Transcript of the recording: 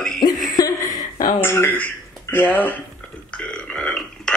Yep. Good, man.